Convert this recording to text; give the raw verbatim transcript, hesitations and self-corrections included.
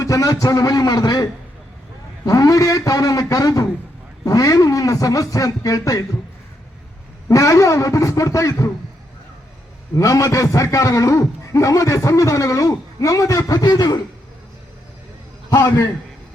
ಜನ ಚಳವಳಿ ಮಾಡಿದ್ರೆ ಇಮಿಡಿಯೇಟ್ ಅವನನ್ನು ಕರೆದು ಏನು ನಿನ್ನ ಸಮಸ್ಯೆ ಅಂತ ಕೇಳ್ತಾ ಇದ್ರು, ನ್ಯಾಯ ಒದಗಿಸ್ಕೊಡ್ತಾ ಇದ್ರು. ನಮ್ಮದೇ ಸರ್ಕಾರಗಳು, ನಮ್ಮದೇ ಸಂವಿಧಾನಗಳು, ನಮ್ಮದೇ ಪ್ರತಿನಿಧಿಗಳು. ಆದ್ರೆ.